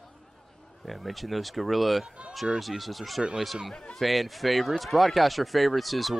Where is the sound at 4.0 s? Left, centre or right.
Centre.